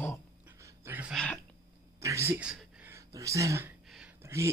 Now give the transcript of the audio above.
4, 35, 36, 37, 38.